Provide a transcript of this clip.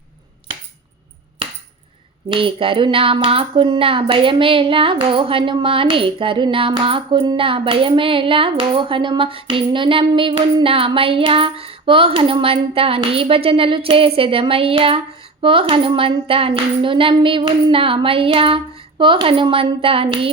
నీ కరుణ మాకున్న భయమేలా ఓ హనుమా, నీ కరుణ మాకున్న భయమేలా ఓ హనుమ, నిన్ను నమ్మి ఉన్నామయ్యా ఓ హనుమంత, నీ భజనలు చేసెదమయ్యా ఓ హనుమంత, నిన్ను నమ్మి ఉన్నామయ్యా ఓ హనుమంత, నీ.